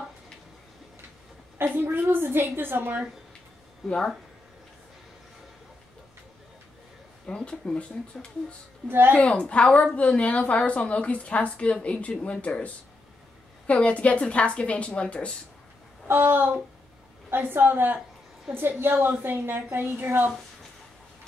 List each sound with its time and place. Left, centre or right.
1.6 s a woman's voice: right
3.8 s speech: centre
7.2 s speech: centre
8.8 s a woman's voice: right
9.1 s speech: left
16.1 s a woman's voice: right
18.9 s a woman's voice: right